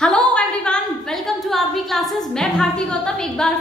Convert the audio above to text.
Hello everyone, welcome to RB classes. मैं भारती गौतम एक बार।